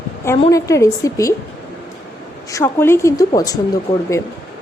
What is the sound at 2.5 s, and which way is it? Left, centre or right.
A woman's voice, centre.